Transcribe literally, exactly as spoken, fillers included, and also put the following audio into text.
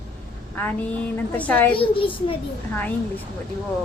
आणि नंतर शाळेत इंग्लिश मध्ये. हा, इंग्लिशमध्ये हो.